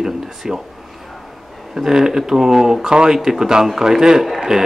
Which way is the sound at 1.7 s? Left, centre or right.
Centre.